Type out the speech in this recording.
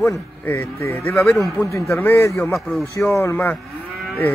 Bueno, debe haber un punto intermedio, más producción, más.